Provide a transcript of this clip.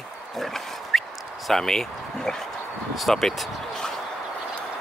Sammy, stop it.